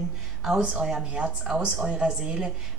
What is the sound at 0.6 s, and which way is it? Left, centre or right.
Speech, centre.